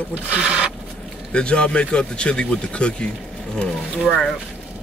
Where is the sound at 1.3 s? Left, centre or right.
Centre.